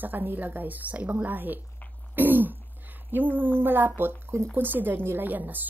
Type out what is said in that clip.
Sa kanila guys, sa ibang lahi. Yung malapot, consider nila yan na.